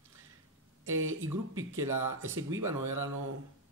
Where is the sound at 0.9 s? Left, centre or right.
Right.